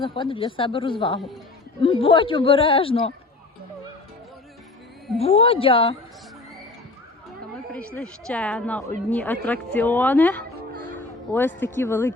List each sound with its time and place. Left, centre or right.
0.0 s a woman's voice: centre
5.2 s a woman's voice: centre
7.7 s a woman's voice: centre
10.8 s music: centre
11.3 s speech: centre